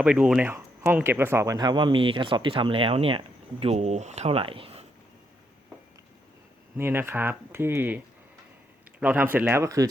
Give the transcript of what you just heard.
ไปดูในห้องเก็บกระสอบกันครับว่ามีกระสอบที่ทำแล้วเนี่ยอยู่เท่าไหร่ นี่นะครับที่ เราทำเสร็จแล้วก็คือ